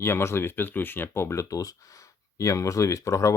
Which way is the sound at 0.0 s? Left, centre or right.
Left.